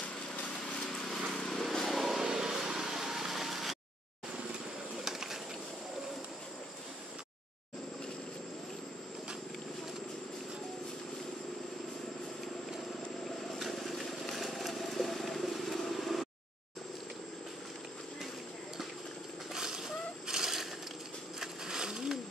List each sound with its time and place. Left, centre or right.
1.3 s vehicle: centre
2.0 s vehicle: centre
2.2 s vehicle: right; by 3.7 s centre
4.9 s bird: centre
13.6 s vehicle: centre
19.5 s a sound: centre